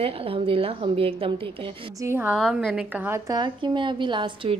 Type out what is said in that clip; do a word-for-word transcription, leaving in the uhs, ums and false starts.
अल्हम्दुलिल्लाह हम भी एकदम ठीक हैं। जी हाँ, मैंने कहा था कि मैं अभी लास्ट वीडियो।